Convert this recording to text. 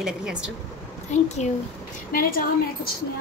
लग रही है strip. Thank you. मैंने चाहा मैं कुछ नया।